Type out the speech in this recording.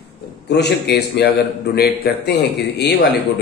Crucial case में अगर donate करते हैं कि ए वाले को।